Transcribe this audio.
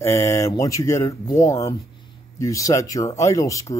And once you get it warm, you set your idle screw.